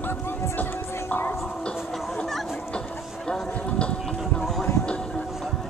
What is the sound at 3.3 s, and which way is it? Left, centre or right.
Music, left.